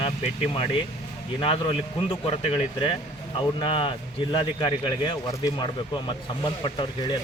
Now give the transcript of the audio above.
ಭೇಟಿ ಮಾಡಿ ಏನಾದರೂ ಅಲ್ಲಿ ಕುಂದು ಕೊರತೆಗಳಿದ್ದರೆ ಅವನ್ನ ಜಿಲ್ಲಾಧಿಕಾರಿಗಳಿಗೆ ವರದಿ ಮಾಡಬೇಕು ಮತ್ತು ಸಂಬಂಧಪಟ್ಟವ್ರಿಗೆ ಹೇಳಿ.